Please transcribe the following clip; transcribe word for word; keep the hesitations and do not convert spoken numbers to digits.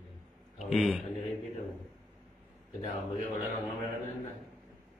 Ih.